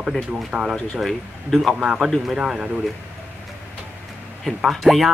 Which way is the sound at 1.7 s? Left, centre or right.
Centre.